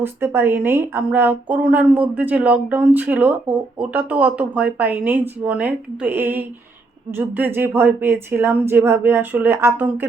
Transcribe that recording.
বুঝতে পারিনি। আমরা করোনার মধ্যে যে লকডাউন ছিল ওটা তো অত ভয় পাইনি জীবনে, কিন্তু এই যুদ্ধে যে ভয় পেয়েছিলাম, যেভাবে আসলে আতঙ্কের।